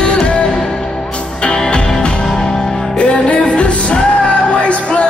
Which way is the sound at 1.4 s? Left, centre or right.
Left.